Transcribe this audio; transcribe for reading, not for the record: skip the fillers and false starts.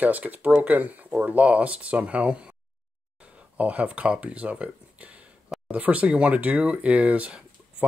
Gets broken or lost somehow, I'll have copies of it. The first thing you want to do is